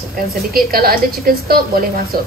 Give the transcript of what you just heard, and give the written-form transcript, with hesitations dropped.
Masukkan sedikit, kalau ada chicken stock boleh masuk.